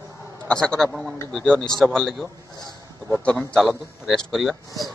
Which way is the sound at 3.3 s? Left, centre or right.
Centre.